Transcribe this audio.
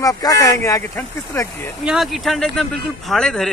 आप क्या कहेंगे, यहाँ की ठंड किस तरह की है? यहाँ की ठंड एकदम बिल्कुल फाड़े धरे।